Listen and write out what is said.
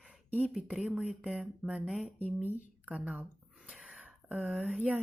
і підтримуєте мене і мій канал. Я